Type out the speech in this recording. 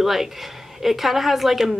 Like, it kind of has like a